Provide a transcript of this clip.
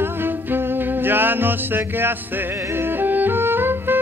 Ya no sé qué hacer.